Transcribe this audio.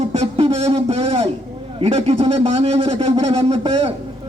പെട്ടി പോലും പോയാൽ ഇടയ്ക്ക് ചില മാനേജരൊക്കെ ഇവിടെ വന്നിട്ട്.